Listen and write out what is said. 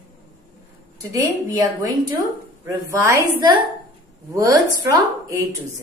Today we are going to revise the words from A to Z.